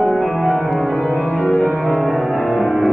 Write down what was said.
(no speech)